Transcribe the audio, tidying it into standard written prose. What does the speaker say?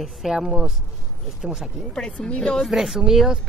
Estemos aquí. Presumidos. Presumidos.